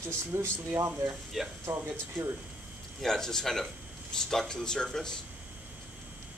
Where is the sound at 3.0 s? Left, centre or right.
Centre.